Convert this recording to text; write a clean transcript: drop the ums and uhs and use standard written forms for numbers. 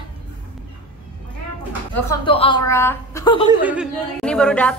Welcome to Aura. Ini baru datang.